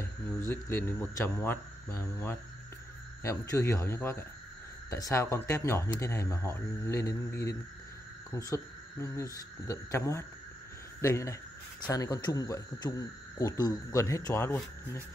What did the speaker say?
Music lên đến 100W, 30W. Em cũng chưa hiểu nha các bác ạ. Tại sao con tép nhỏ như thế này mà họ lên đến đi đến công suất music tận 100W. Đây như này, sang đến con trung vậy, con trung cổ từ gần hết chóa luôn.